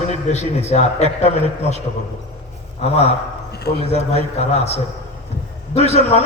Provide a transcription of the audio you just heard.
Minute বেশি নিচে, আর একটা মিনিট নষ্ট করব। আমার কলিজার ভাই কারা আছে? দুইজন মানুষ।